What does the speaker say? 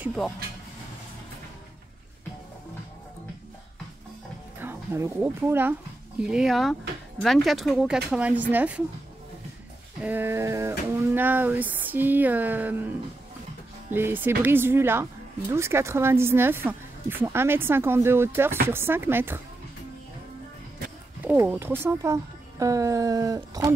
Support. On a le gros pot là, il est à 24,99 €. On a aussi ces brise-vues là, 12,99 €. Ils font 1,52 m de hauteur sur 5 mètres. Oh, trop sympa. 32.